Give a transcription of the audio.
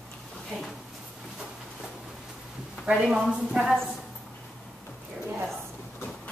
Okay. Ready, moms and dads? Here we go.